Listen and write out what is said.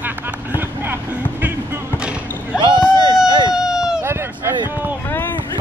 Hey, Cedric, hey. Come on, man.